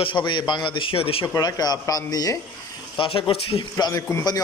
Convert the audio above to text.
সবাই বাংলাদেশীয় দেশীয় প্রোডাক্ট প্রাণ নিয়ে। তো আশা করছি প্রাণের কোম্পানি।